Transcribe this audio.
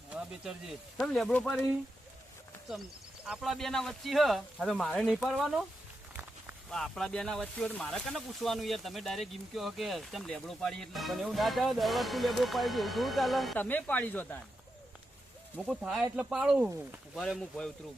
હા બેચરજી. તમે લેબડો પાડી? આપણા બેના વચ્ચે હ. હા, તો મારે નહીં પાડવાનો? આપણા બેના વચ્ચે હોય તો મારે કને પૂછવાનું યાર? તમે ડાયરેક્ટ એમ કહો કે ચમ લેબડો પાડી એટલે. પણ એવું ના ચાલે, દર વર્ષે તું લેબડો પાડી દે એવું થોડું ચાલે. તમે પાડી જો તાન. મુકું થાય એટલે પાડું. ઉભા રે, હું ભોય ઉતરું.